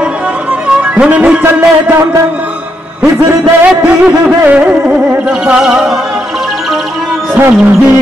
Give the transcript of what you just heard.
हुण नहीं चले जांदे हिजर दे तीर वे रब्बा। सानू।